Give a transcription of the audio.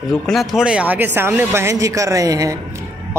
रुकना थोड़े आगे सामने बहन जी कर रहे हैं।